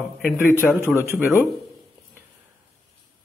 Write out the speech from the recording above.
Entry ఇచ్చారు, చూడొచ్చు మీరు.